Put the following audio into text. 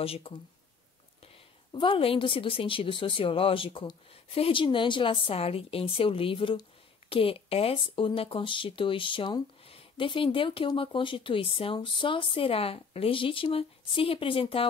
Valendo-se do sentido sociológico, Ferdinand Lassalle, em seu livro Que es una Constitución, defendeu que uma Constituição só será legítima se representar.